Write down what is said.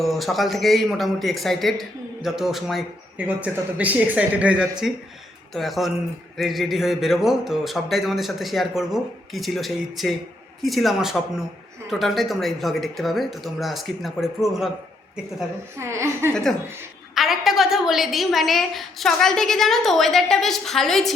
তো সকাল থেকেই মোটামুটি এক্সাইটেড, যত সময় এগোচ্ছে তত বেশি এক্সাইটেড হয়ে যাচ্ছি। তো এখন রেডি রেডি হয়ে বেরোবো, তো সবটাই তোমাদের সাথে শেয়ার করব, কী ছিল সেই ইচ্ছে, কী ছিল আমার স্বপ্ন, টোটালটাই তোমরা এই ভ্লগে দেখতে পাবে। তো তোমরা স্কিপ না করে পুরো ভ্লগ দেখতে থাকো। হ্যাঁ, তাই তো। আর একটা কথা বলে দিই, মানে সকাল থেকে জানো তো ওয়েদারটা বেশ ভালোই ছিল।